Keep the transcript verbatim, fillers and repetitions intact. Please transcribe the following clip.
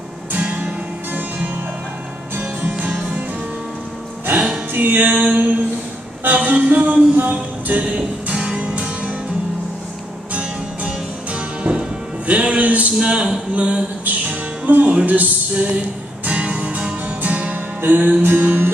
At the end of a long, long day, there is not much more to say than.